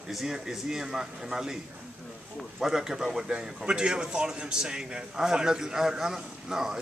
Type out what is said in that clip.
Is he in my league? Why do I care about what Daniel Cormier? But do you have a thought of him saying that? I have nothing. I don't, no.